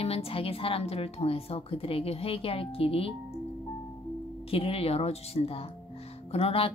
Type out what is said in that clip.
자기 사람들을 통해서 그들에게 회개할 길을 열어주신다. 그러나.